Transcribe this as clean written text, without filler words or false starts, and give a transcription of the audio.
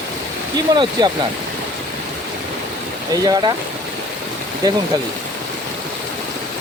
কি মনে হচ্ছে আপনার এই জায়গাটা? দেখুন খালি।